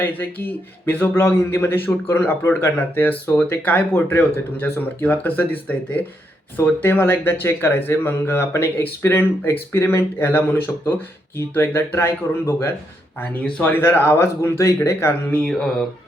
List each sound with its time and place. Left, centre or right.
0.0 s speech: left
15.4 s mantra: centre